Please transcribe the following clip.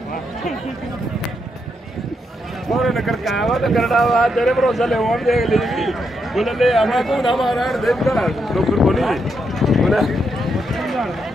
और नकर का तो करड़ा हुआ तेरे भरोसा ले वो देख ली बोले ले हमारे को हमारा देख का डॉक्टर को नहीं बोले।